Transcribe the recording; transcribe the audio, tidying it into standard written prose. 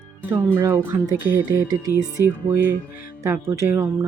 তো আমরা ওখান থেকে হেঁটে হেঁটে টিএসসি হয়ে তারপর যাই রমনা।